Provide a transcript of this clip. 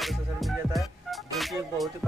Processor मिल जाता है, जो कि एक बहुत ही।